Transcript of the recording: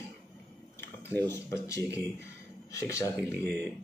अपने उस बच्चे की शिक्षा के लिए।